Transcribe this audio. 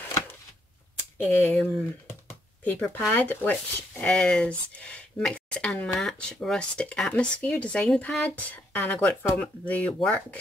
paper pad, which is Mix and Match Rustic Atmosphere Design Pad, and I got it from the work.